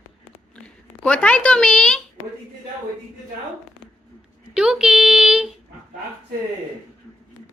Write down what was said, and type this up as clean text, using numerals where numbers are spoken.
কোথায় তুমি? ওই দিক দিয়ে যাও, ওই দিক দিয়ে যাও। টুকি। ডাকছে।